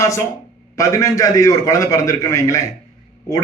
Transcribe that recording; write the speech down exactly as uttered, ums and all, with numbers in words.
மாதம் பதினஞ்சாம் தேதி ஒரு குழந்தை பிறந்திருக்குன்னு வைங்களேன்.